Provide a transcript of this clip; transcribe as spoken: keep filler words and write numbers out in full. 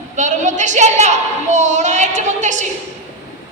വെറും മുത്തശ്ശിയല്ല, മോണോആക്ട് മുത്തശ്ശി.